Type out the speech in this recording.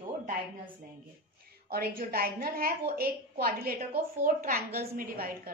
दो डायगोनल्स लेंगे और एक जो डायगोनल है वो एक क्वाड्रिलेटरल को 4 ट्रायंगल्स में डिवाइड कर।